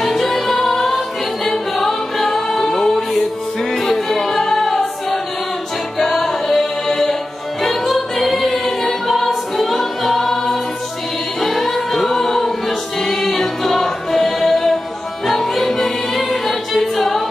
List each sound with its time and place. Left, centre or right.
0.0 s music: centre
7.9 s choir: centre
11.4 s music: centre